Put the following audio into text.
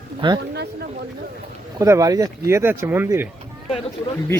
হ্যাঁ, কোথায় বাড়ি যাচ্ছে? ইয়েতে যাচ্ছে মন্দিরে।